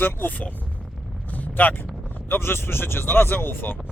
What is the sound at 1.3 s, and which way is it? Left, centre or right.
Vehicle, left.